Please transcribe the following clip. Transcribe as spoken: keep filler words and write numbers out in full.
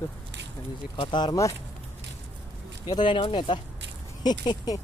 हामी चाहिँ कतारमा। यता जाने आउनु यता।